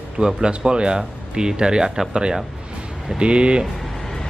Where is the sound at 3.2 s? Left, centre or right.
Right.